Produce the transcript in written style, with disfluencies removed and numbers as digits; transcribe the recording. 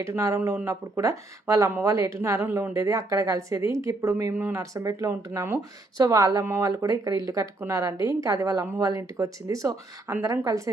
ఏటునారంలో ఉన్నప్పుడు కూడా వాళ్ళ అమ్మ వాళ్ళు ఏటునారంలో ఉండేది, అక్కడ కలిసేది. ఇంక ఇప్పుడు మేము నర్సంపేటలో ఉంటున్నాము. సో వాళ్ళ అమ్మ వాళ్ళు కూడా ఇక్కడ ఇల్లు కట్టుకున్నారండి. ఇంకా అది వాళ్ళ అమ్మ వాళ్ళ ఇంటికి వచ్చింది. సో అందరం కలిసి.